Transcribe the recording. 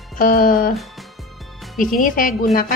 Di sini saya gunakan